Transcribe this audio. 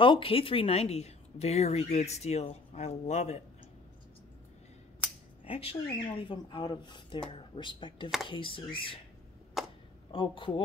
Oh, K390. Very good steel. I love it. Actually, I'm going to leave them out of their respective cases. Oh, cool.